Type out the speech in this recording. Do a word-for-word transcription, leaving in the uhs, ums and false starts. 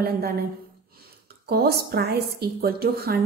എന്താണ്? Cost price equal to.